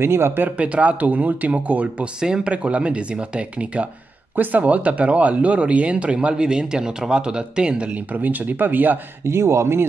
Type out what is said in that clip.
Veniva perpetrato un ultimo colpo, sempre con la medesima tecnica. Questa volta però al loro rientro i malviventi hanno trovato ad attenderli in provincia di Pavia gli uomini.